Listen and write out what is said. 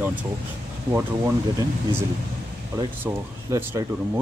Down, so water won't get in easily. Alright, so let's try to remove.